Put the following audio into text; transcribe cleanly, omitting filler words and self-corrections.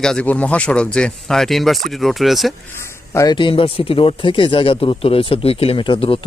গাজীপুর মহাসড়ক যে IIT university road রয়েছে, IIT university road থেকে জায়গা দূরত্ব রয়েছে 2 কিলোমিটার দূরত্ব।